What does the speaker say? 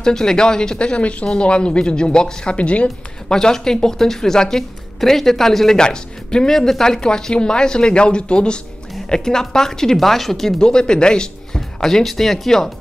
Bastante legal, a gente até já mencionou lá no vídeo de unboxing rapidinho, mas eu acho que é importante frisar aqui três detalhes legais. Primeiro detalhe que eu achei o mais legal de todos é que na parte de baixo aqui do VP10, a gente tem aqui, ó,